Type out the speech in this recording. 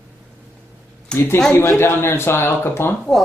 You think he went down there and saw Al Capone? Well,